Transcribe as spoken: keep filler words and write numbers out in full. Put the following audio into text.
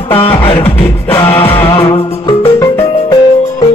అర్పిద్దాం.